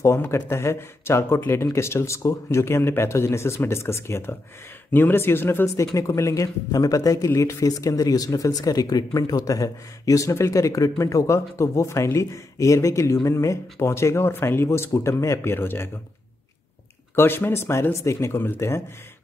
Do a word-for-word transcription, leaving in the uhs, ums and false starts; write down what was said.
Form करता है Charcot Leyden crystals को, जो कि हमने पैथोजेनेसिस में डिस्कस किया था। न्यूमरस यूसिनोफिल्स देखने को मिलेंगे। हमें पता है कि लेट फेज के अंदर यूसिनोफिल्स का रिक्रूटमेंट होता है। यूसिनोफिल का रिक्रूटमेंट होगा तो वो फाइनली एयरवे के ल्यूमेन में पहुंचेगा और फाइनली वो स्पूटम में अपीयर हो जाएगा। कर्शमैन स्पाइरल्स देखने को मिलते हैं।